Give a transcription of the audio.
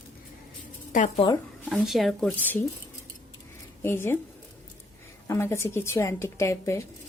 তারপর আমি শেয়ার করছি, এই যে আমার কাছে কিছু অ্যান্টিক টাইপের।